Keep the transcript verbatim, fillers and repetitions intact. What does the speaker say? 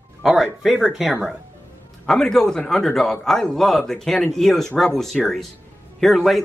All right, favorite camera. I'm gonna go with an underdog. I love the Canon E O S Rebel series. Here lately,